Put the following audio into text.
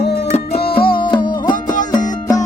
বলি।